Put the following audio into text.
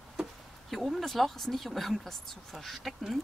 Hier oben das Loch ist nicht, um irgendwas zu verstecken.